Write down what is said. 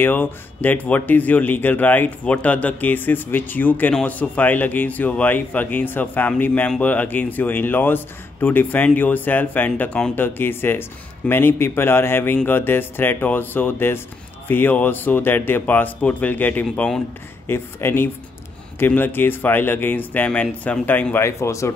That what is your legal right, what are the cases which you can also file against your wife, against her family member, against your in-laws to defend yourself and the counter cases. Many people are having this threat also, this fear also, that their passport will get impounded if any criminal case filed against them, and sometime wife also.